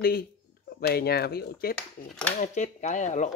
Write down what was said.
Đi về nhà ví dụ chết cái là lỗ.